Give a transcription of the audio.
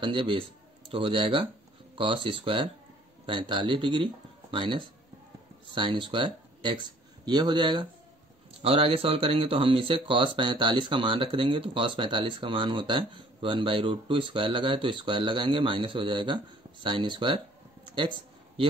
पंजे 20, तो हो जाएगा cos square 45 degree minus sine square x, ये हो जाएगा। और आगे सॉल्व करेंगे तो हम इसे कॉस 45 का मान रख देंगे, तो कॉस 45 का मान होता है 1/√2, स्क्वायर लगाए तो स्क्वायर लगाएंगे, माइनस हो जाएगा sine square x, ये।